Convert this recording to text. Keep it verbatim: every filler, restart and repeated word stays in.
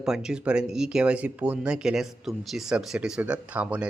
पंचवीसपर्यंत E के Y C पूर्ण न केल्यास तुमची सबसिडीसुद्धा थांबवण्यात.